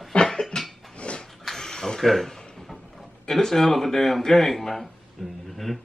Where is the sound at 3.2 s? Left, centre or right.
Centre.